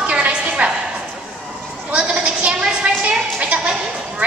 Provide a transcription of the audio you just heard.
Give her a nice big rub. You look up at the cameras right there, right that way.